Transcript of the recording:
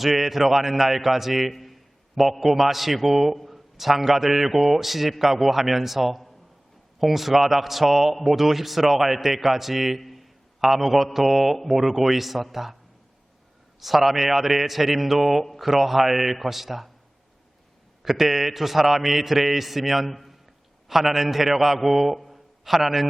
방주에 들어가는 날까지 먹고 마시고 장가들고 시집가고 하면서 홍수가 닥쳐 모두 휩쓸어 갈 때까지 아무것도 모르고 있었다. 사람의 아들의 재림도 그러할 것이다. 그때 두 사람이 들에 있으면 하나는 데려가고 하나는